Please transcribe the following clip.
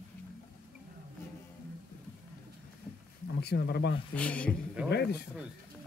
А Максим на барабанах ты играет еще?